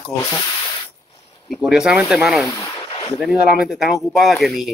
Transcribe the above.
Cosas. Y curiosamente, mano, yo he tenido la mente tan ocupada que ni